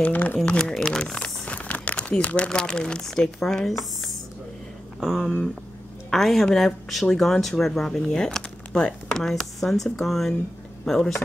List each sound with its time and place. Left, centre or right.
0.0 s speech: left
0.5 s speech: left
1.4 s speech: left; by 4.1 s centre
5.0 s speech: centre
6.0 s speech: centre